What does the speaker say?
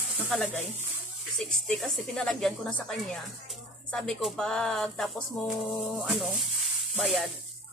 Nakalagay. 60 kasi pinalagyan ko na sa kanya. Sabi ko, pag tapos mo, ano, bayad,